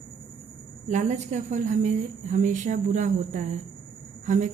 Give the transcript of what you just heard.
लालच का फल हमें हमेशा बुरा होता है। हमें।